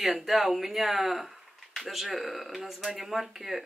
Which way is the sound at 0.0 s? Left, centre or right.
Centre.